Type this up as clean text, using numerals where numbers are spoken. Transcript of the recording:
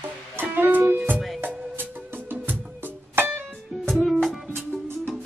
Yeah, just wait.